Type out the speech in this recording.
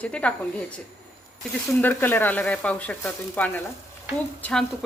ते टाकून घ्यायचे. किती सुंदर कलर आलेला आहे पाहू शकता तुम्ही पाण्याला. खूप छान.